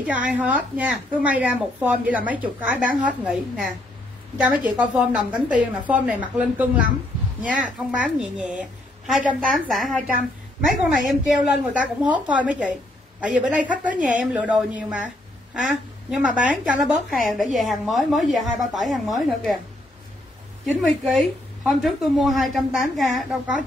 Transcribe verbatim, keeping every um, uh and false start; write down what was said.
Cho ai hết nha. Cứ may ra một form vậy là mấy chục cái bán hết nghỉ nè. Cho mấy chị coi form đầm cánh tiên nè, form này mặc lên cưng lắm nha, thông báo nhẹ nhẹ. Hai trăm tám mươi xả hai trăm. Mấy con này em treo lên người ta cũng hốt thôi mấy chị. Tại vì bữa đây khách tới nhà em lựa đồ nhiều mà ha. Nhưng mà bán cho nó bớt hàng để về hàng mới, mới về hai ba tải hàng mới nữa kìa. chín mươi ki lô gam. Hôm trước tôi mua hai trăm tám mươi k, đâu có.